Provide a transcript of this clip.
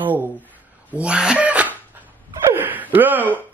Wow. Look.